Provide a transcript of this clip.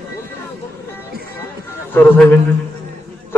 Choro saiben.